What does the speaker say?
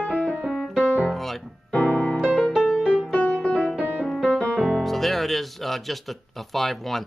Or like, so there it is, just a 5-1.